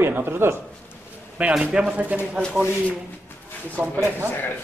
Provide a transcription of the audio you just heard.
Bien, otros dos. Venga, limpiamos, ahí tenéis alcohol y compresa.